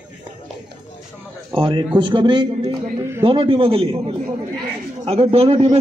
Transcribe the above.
और एक खुशखबरी दोनों टीमों के लिए, अगर दोनों टीमें।